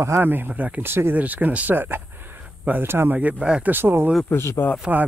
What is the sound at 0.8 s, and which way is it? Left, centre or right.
Speech, right.